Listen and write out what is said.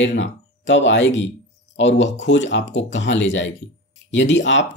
प्रेरणा कब आएगी और वह खोज आपको कहाँ ले जाएगी। यदि आप